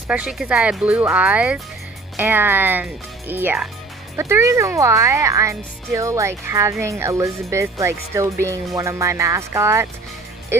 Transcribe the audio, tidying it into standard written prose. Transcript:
Especially because I have blue eyes, and yeah. But the reason why I'm still like having Elizabeth like still being one of my mascots is